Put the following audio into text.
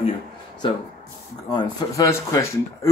You. So, first question.